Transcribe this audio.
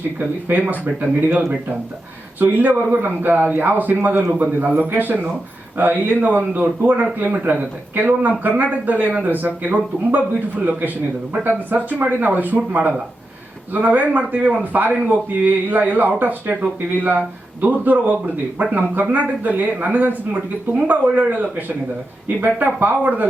ಅಲ್ಲಿ ಫೇಮಸ್ ಬೆಟ್ಟ ನಿಡಿಗಲ್ ಬೆಟ್ಟ ಅಂತ. ಸೊ ಇಲ್ಲೇವರೆಗೂ ನಮ್ಗೆ ಯಾವ ಸಿನಿಮಾದಲ್ಲೂ ಬಂದಿಲ್ಲ. ಆ ಲೊಕೇಶನ್ ಇಲ್ಲಿಂದ ಒಂದು 200 ಕಿಲೋಮೀಟರ್ ಆಗುತ್ತೆ. ಕೆಲವೊಂದು ನಮ್ಮ ಕರ್ನಾಟಕದಲ್ಲಿ ಏನಂದ್ರೆ ಸರ್, ಕೆಲವೊಂದು ತುಂಬಾ ಬ್ಯೂಟಿಫುಲ್ ಲೊಕೇಶನ್ ಇದಾವೆ. ಬಟ್ ಅದನ್ನ ಸರ್ಚ್ ಮಾಡಿ ನಾವು ಅಲ್ಲಿ ಶೂಟ್ ಮಾಡಲ್ಲ. ಸೊ ನಾವೇನ್ ಮಾಡ್ತೀವಿ, ಒಂದು ಫಾರಿನ್ಗೆ ಹೋಗ್ತೀವಿ, ಇಲ್ಲ ಎಲ್ಲ out of state ಹೋಗ್ತೀವಿ, ಇಲ್ಲ ದೂರ ದೂರ ಹೋಗ್ಬಿಡ್ತೀವಿ. ಬಟ್ ನಮ್ಮ ಕರ್ನಾಟಕದಲ್ಲಿ ನನಗನ್ಸಿದ ಮಟ್ಟಿಗೆ ತುಂಬಾ ಒಳ್ಳೊಳ್ಳೆ ಲೊಕೇಶನ್ ಇದಾವೆ. ಈ ಬೆಟ್ಟ ಪಾವಗಡದಲ್ಲಿ.